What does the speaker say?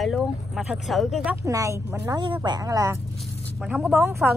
Luôn. Mà thật sự cái gốc này mình nói với các bạn là mình không có bón phân.